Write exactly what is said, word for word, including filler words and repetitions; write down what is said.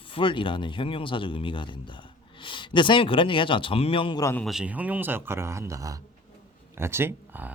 full이라는 형용사적 의미가 된다. 근데 선생님 그런 얘기 하잖아. 전명구라는 것이 형용사 역할을 한다. 알았지? 아.